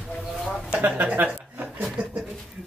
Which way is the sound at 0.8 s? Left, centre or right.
Right.